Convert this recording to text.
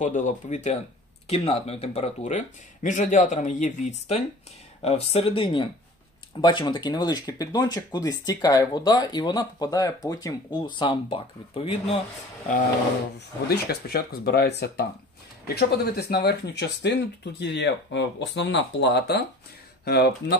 Заходило повітря кімнатної температури. Між радіаторами є відстань. Всередині бачимо такий невеличкий піддончик, куди стікає вода, і вона попадає потім у сам бак. Відповідно, водичка спочатку збирається там. Якщо подивитись на верхню частину, то тут є основна плата. На